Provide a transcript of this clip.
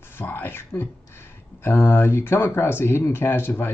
5. You come across a hidden cache of